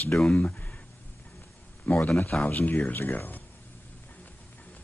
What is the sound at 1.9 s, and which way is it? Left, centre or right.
Speech, left.